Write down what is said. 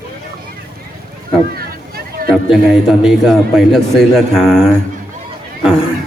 ครับ ครับยังไงตอนนี้ก็ไปเลือกซื้อเลือกหา